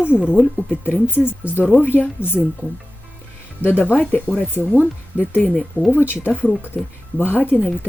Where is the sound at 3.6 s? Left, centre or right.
Left.